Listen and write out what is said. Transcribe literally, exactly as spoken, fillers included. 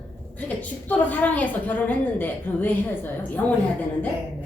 그렇게 죽도록 사랑해서 결혼했는데 그럼 왜 헤어져요? 영혼해야 되는데. 네.